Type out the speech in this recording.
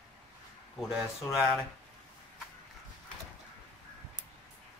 Củ đề Sora đây.